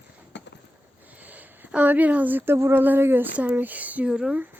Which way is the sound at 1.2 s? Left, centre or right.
Right.